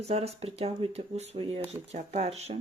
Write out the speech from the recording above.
Зараз притягуєте у своє життя. Перше.